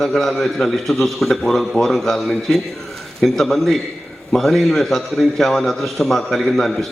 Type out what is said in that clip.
కంకణాలు వేసిన లిస్టు చూసుకుంటే పూర్వం కాలం నుంచి ఇంతమంది మహనీయులు మేము సత్కరించామని అదృష్టం మాకు కలిగింది అనిపిస్తుంది.